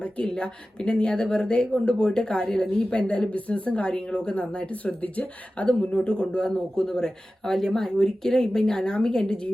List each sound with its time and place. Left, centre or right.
0.0 s a woman's voice: left